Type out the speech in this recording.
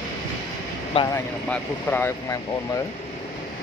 បាទហើយខ្ញុំបើកគូក្រោយពុកម៉ែបងប្អូនមើល។